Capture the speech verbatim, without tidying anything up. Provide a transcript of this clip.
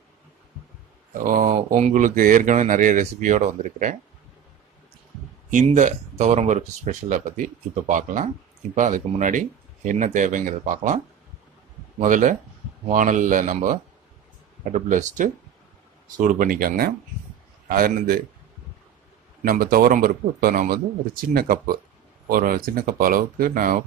உங்களுக்கு ஏற்கனவே நிறைய ரெசிபியோடு வந்திருக்கிறேன். இந்த துவரம்பருப்பு ஸ்பெஷலை பற்றி இப்போ பார்க்கலாம். இப்போ அதுக்கு முன்னாடி என்ன தேவைங்கிறத பார்க்கலாம். முதல்ல வாணலில் நம்ம அடுப்பில் வச்சுட்டு சூடு பண்ணிக்கோங்க. அதுலேருந்து நம்ம துவரம்பருப்பு இப்போ நம்ம வந்து ஒரு சின்ன கப்பு ஒரு சின்ன கப்பு அளவுக்கு நான்.